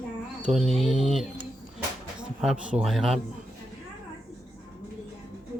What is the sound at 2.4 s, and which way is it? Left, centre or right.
Speech, centre.